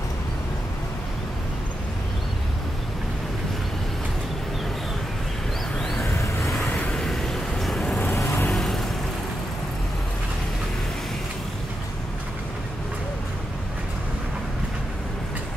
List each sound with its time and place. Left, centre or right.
5.8 s vehicle: centre
6.0 s vehicle: left
6.7 s vehicle: centre
7.0 s vehicle: centre
8.0 s vehicle: left